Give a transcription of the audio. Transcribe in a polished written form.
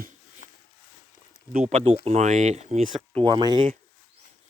ดูปลาดุกหน่อย มีสักตัวไหม